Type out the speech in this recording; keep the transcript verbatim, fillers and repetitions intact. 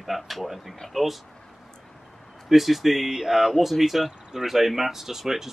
That for anything outdoors. This is the uh, water heater. There is a master switch as